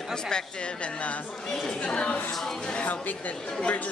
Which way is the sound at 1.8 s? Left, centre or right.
Left.